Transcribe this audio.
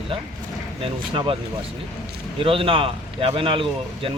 జిల్లా, నేను హుస్నాబాద్ నివాసిని. ఈరోజు నా 54 జన్మ.